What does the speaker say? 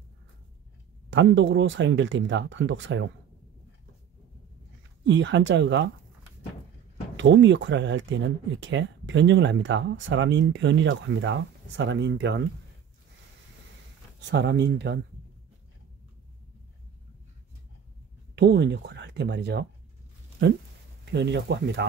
단독으로 사용될 때입니다. 단독 사용. 이 한자어가 도우미 역할을 할 때는 이렇게 변형을 합니다. 사람인 변이라고 합니다. 사람인 변. 사람인 변. 도우는 역할을 할 때 말이죠. 는 변이라고 합니다.